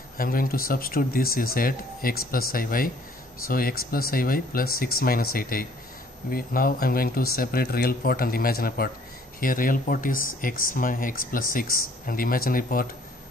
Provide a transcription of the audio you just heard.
I am going to substitute this is at x plus iy. So x plus iy plus 6 minus 8i. Now I am going to separate real part and imaginary part. Here real part is x plus 6 and imaginary part